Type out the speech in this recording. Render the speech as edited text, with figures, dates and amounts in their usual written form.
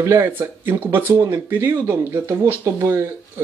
Является инкубационным периодом для того, чтобы